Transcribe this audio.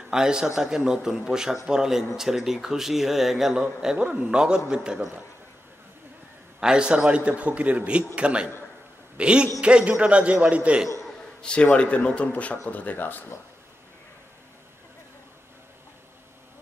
আয়েশা তাকে নতুন পোশাক পরালেন, ছেলেটি খুশি হয়ে গেল। একবার নগদ মিথ্যা কথা। আয়েশার বাড়িতে ফকিরের ভিক্ষা নাই, ভিক্ষায় জুটে না যে বাড়িতে, সে বাড়িতে নতুন পোশাক কোথা থেকে আসলো?